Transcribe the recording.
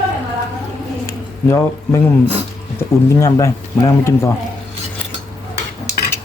เดี๋ยวแมงมุมจะอุ่นกินยำได้มื้อแลงมากินต่อ